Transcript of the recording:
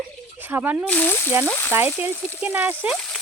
সামান্য নুন যেন গায়ে তেল ছিটকে না আসে।